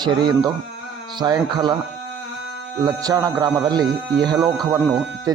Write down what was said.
ಸೇರಿ ಇಂದು ಸಾಯಂಕಾಲ ಲಚ್ಚಾಣ ಗ್ರಾಮದಲ್ಲಿ ಇಹಲೋಕವನ್ನು.